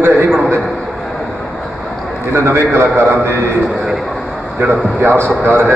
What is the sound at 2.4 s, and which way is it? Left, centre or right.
Speech, right.